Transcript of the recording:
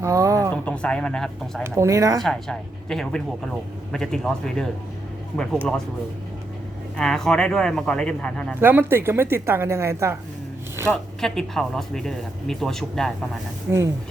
อ๋อ ตรงไซส์มันนะครับ ตรงไซส์มัน ตรงนี้นะ ใช่ใช่จะเห็นว่าเป็นหัวกะโหลก มันจะติด Lost Vader เหมือนพวก Lost World call ได้ด้วยมังกรไร้เทียมทานเท่านั้น แล้วมันติดกับไม่ติดต่างกันยังไงตา ก็แค่ติดเผ่า Lost Vader ครับ มีตัวชุบได้ประมาณนั้น อืม